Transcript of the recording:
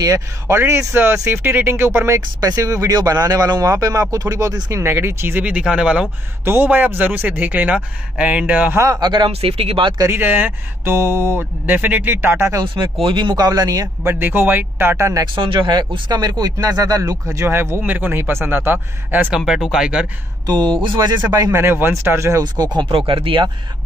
है। ऑलरेडी इस safety rating के ऊपर मैं एक स्पेसिफिक वीडियो बनाने वाला हूँ, वहाँ पे मैं आपको थोड़ी बहुत इसकी नेगेटिव चीज़ें भी दिखाने वाला हूँ, तो वो भाई आप ज़रूर से देख लेना। एंड हाँ, अगर हम सेफ्टी की बात कर ही रहे हैं तो डेफिनेटली टाटा का उसमें कोई भी मुकाबला नहीं है। बट देखो भाई, टाटा नेक्सॉन जो है उसका मेरे को इतना ज़्यादा लुक जो है वो मेरे को नहीं पसंद आता as compare to Kiger, तो उस वजह से भाई मैंने 1 स्टार जो है उसको कॉम्प्रो कर दिया।